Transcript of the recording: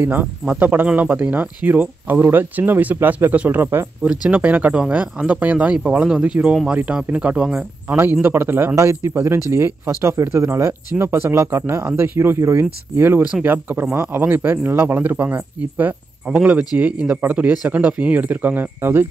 அப்படின்னா மற்ற படங்கள்லாம் பார்த்தீங்கன்னா ஹீரோ அவரோட சின்ன வயசு பிளாஷ்பேக்கை சொல்கிறப்ப ஒரு சின்ன பையனை காட்டுவாங்க. அந்த பையன் தான் இப்போ வளர்ந்து வந்து ஹீரோவாக மாறிட்டான் அப்படின்னு காட்டுவாங்க. ஆனால் இந்த படத்தில் 2015லேயே ஃபர்ஸ்ட் ஆஃப் எடுத்ததுனால சின்ன பசங்களாக காட்டின அந்த ஹீரோ ஹீரோயின்ஸ் 7 வருஷம் கேப்புக்கு அப்புறமா அவங்க இப்போ நல்லா வளர்ந்துருப்பாங்க. இப்போ அவங்கள வச்சு இந்த படத்துடைய செகண்ட் ஹாஃபையும் எடுத்திருக்காங்க. அதாவது